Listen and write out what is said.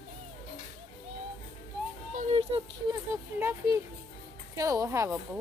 Oh, they're so cute and so fluffy. Taylor will have a